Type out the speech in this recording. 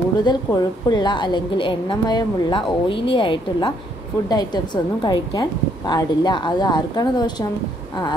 കൂടുതൽ കൊഴുപ്പുള്ള അല്ലെങ്കിൽ എണ്ണമയമുള്ള ഓയിലി ആയിട്ടുള്ള ഫുഡ് ഐറ്റംസ് ഒന്നും കഴിക്കാൻ പാടില്ല. അത് ആർക്കാണ് ദോഷം?